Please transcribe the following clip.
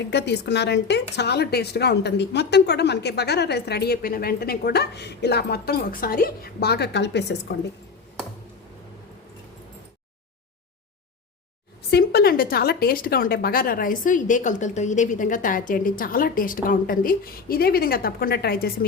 సరిగ్గా తీసుకున్నారంటే చాలా టేస్ట్గా ఉంటుంది. మొత్తం కూడా మనకి బగారా రైస్ రెడీ అయిపోయిన వెంటనే కూడా ఇలా మొత్తం ఒకసారి బాగా కలిపేసేసుకోండి. సింపుల్ అండ్ చాలా టేస్ట్గా ఉండే బగారా రైస్ ఇదే కొలతలతో ఇదే విధంగా తయారు చేయండి, చాలా టేస్ట్గా ఉంటుంది. ఇదే విధంగా తప్పకుండా ట్రై చేసి.